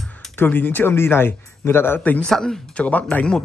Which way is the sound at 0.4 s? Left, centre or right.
Centre.